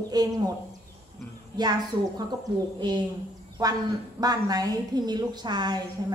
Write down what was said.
เองหมด ยาสูบเขาก็ปลูกเอง วันบ้านไหนที่มีลูกชายใช่ไหม